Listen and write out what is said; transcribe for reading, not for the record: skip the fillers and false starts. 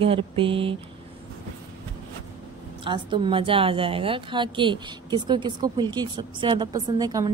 घर पे। आज तो मज़ा आ जाएगा खा के। किसको किसको फुल्की सबसे ज़्यादा पसंद है, कमेंट।